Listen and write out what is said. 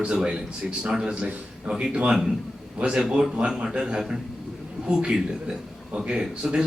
The violence. It's not was like, now Hit 1 was about one murder happened, who killed them. Okay, so there.